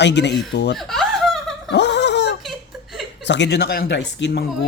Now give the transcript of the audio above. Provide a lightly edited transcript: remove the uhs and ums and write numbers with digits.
Ay, ginaitot. Oh! Sakit yun na kayang dry skin, manggo.